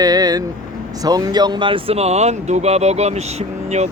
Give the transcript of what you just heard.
성경 말씀은 누가복음 16.